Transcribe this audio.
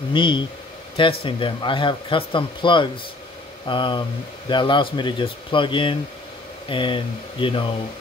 Me testing them. I have custom plugs that allows me to just plug in and, you know,